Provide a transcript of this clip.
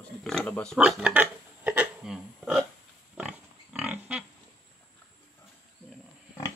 Dito sa labas, hose lang. Yan. Yan.